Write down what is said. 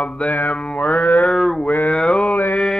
Of them were willing.